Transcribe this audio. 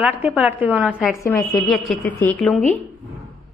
पलटते पलटते दोनों साइड से मैं इसे भी अच्छे से सेक लूँगी।